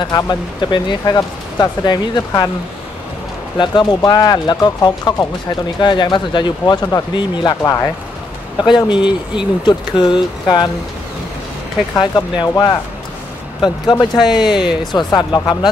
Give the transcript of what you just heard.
นะครับ มันจะเป็นคล้ายๆกับจัดแสดงพิพิธภัณฑ์ แล้วก็หมู่บ้านแล้วก็ของข้าวของเครื่องใช้ตรงนี้ก็ยังน่าสนใจอยู่เพราะว่าชนเผ่าที่นี่มีหลากหลาย แล้วก็ยังมีอีกหนึ่งจุดคือการ คล้ายๆกับแนวว่า มันก็ไม่ใช่สวนสัตว์หรอกครับ